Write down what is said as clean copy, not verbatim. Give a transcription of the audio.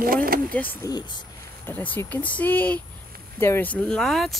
More than just these. But as you can see, there is lots.